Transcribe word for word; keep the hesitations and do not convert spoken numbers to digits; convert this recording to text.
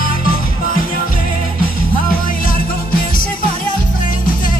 Acompáñame a bailar con quien se pare al frente.